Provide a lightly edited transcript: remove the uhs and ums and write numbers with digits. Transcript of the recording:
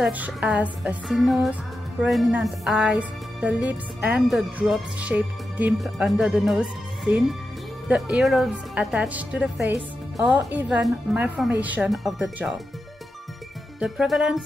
Such as a thin nose, prominent eyes, the lips and the drop-shaped dimple under the nose thin, the earlobes attached to the face, or even malformation of the jaw. The prevalence